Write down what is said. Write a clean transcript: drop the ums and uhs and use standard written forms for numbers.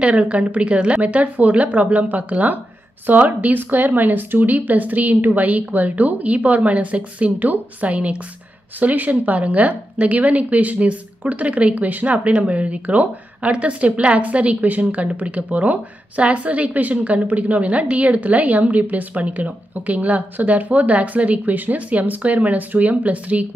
Integral கண்டுபிடிக்கிறதுல method 4ல problem பார்க்கலாம். Solve d square minus 2d plus 3 into y equal to e power minus x into sin x. Solution பாருங்க. The given equation is, கொடுத்துருக்கிற ஈக்குவேஷனை அப்படியே நம்ம எழுதிக்கிறோம். அடுத்த ஸ்டெப்பில் ஆக்சிலரி ஈக்குவேஷன் கண்டுபிடிக்க போகிறோம். So auxiliary equation கண்டுபிடிக்கணும் அப்படின்னா d இடத்துல m replace பண்ணிக்கணும். ஓகேங்களா? So therefore the auxiliary equation is m square minus 2m plus 3.